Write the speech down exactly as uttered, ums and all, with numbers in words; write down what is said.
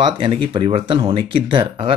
यानी कि परिवर्तन होने की दर। अगर।